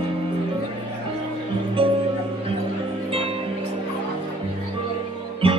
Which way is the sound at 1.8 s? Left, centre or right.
Centre.